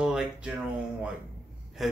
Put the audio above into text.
Like general like.